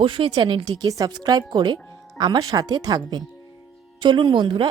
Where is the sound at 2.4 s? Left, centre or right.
Right.